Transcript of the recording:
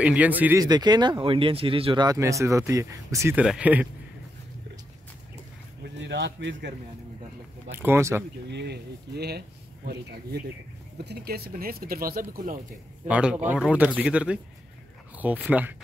Indian series देखे ना, वो इंडियन सीरीज जो रात में ऐसे होती है, उसी तरह है। मुझे रात में इस घर में आने में डर लगता है। बाकी कौन सा? ये एक ये है और एक आगे, ये देखो पता नहीं कैसे बने, इसका दरवाजा भी खुला होता है। और उधर दिखे, इधर देख, खौफनाक।